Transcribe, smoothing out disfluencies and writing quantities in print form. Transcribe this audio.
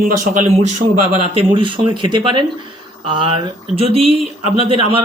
কিংবা সকালে মুড়ির সঙ্গে বা রাতে মুড়ির সঙ্গে খেতে পারেন। আর যদি আপনাদের আমার